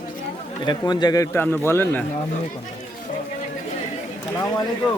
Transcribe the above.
এটা কোন জায়গায় একটু আপনি বলেন না। সালামু আলাইকুম।